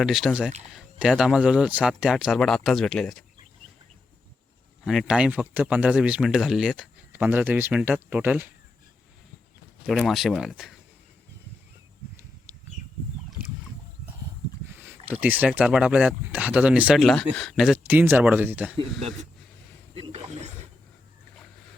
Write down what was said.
Distance आहे, त्यात आम्हाला जवळजवळ 7 ते 8 चारबाट आत्ताच भेटलेले आहेत आणि टाईम फक्त 15 ते 20 मिनटं झालेली आहेत. 15 ते 20 मिनटात टोटल तेवढे मासे मिळालेत. तो तिसरा एक चारबाट आपल्या त्यात हातातून निसटला, नाही तर तीन चारबाट होते तिथं.